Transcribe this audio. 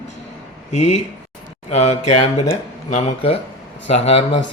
ഈ ക്യാമ്പിന് നമുക്ക് സഹകരണ.